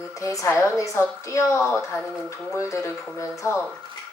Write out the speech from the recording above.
대자연에서 뛰어다니는 동물들을 보면서.